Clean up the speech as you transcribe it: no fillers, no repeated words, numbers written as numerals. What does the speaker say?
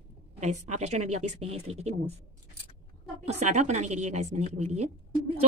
Guys आप restaurant में भी आप देख सकते हैं इस तरीके के मोमोज। और सादा बनाने के लिए गाइस मैंने एक लोई ली है।